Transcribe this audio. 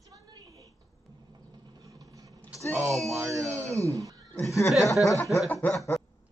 Oh my god.